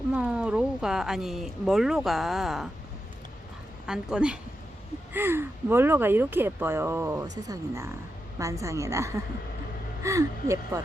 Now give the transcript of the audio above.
어머, 로우가 아니 멀로가 안 꺼내. 멀로가 이렇게 예뻐요. 세상에나 만상에나. 예뻐라.